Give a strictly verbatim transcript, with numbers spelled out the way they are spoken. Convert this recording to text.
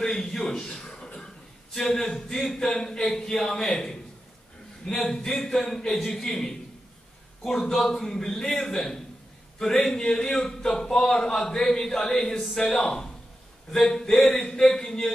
Prej jush që në ditën e Kiametit, në ditën e gjykimit, kur do të mblidhen prej njeriut të parë Ademit alejhi selam dhe deri tek.